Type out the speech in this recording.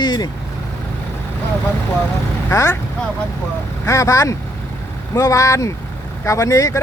นี่ 5,000 กว่าครับ ฮะ 5,000 กว่า 5,000เมื่อวานกับวันนี้ก็